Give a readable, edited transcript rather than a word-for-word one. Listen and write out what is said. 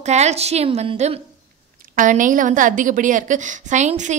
Calcium வந்து நெய்யில் வந்து அதிகப்படியாக இருக்குது. சயின்ஸ்.